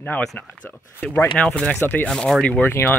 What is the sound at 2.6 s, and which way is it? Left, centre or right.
Speech, left.